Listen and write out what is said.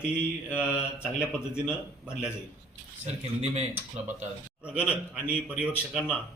ती चांगल्या पद्धतीनं भरल्या जाईल. सर, हिंदी में थोड़ा बता दें. प्रगणक आणि पर्यवेक्षकांना.